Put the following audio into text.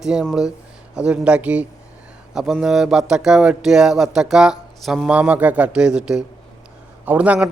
നമ്മൾ അതുണ്ടാക്കി. അപ്പം ബത്തക്ക വെട്ടിയ ബത്തക്ക സമ്മാമൊക്കെ കട്ട് ചെയ്തിട്ട് അവിടുന്ന് അങ്ങോട്ട്.